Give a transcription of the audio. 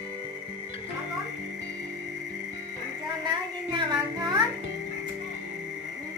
បងកូនចនៅយើងញ៉ាំបានកូន។